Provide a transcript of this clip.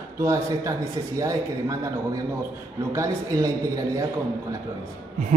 Todas estas necesidades que demandan los gobiernos locales en la integralidad con las provincias.